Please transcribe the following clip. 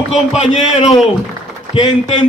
Compañero que entendemos.